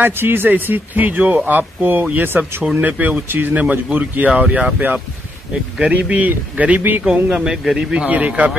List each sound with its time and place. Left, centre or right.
0.0 s speech: right
2.7 s speech: right
3.9 s speech: right
7.1 s speech: centre
8.1 s speech: right